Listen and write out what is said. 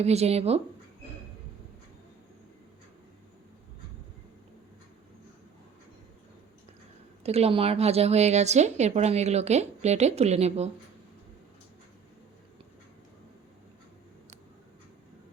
ভেজে নেব। এগুলো আমার ভাজা হয়ে গেছে। এরপর আমি এগুলোকে প্লেটে তুলে নেব।